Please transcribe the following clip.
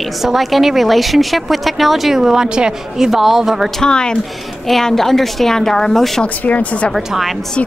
So like any relationship with technology, we want to evolve over time and understand our emotional experiences over time. So you